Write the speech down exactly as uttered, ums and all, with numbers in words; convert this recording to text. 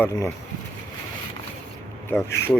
Гарно. Так, що.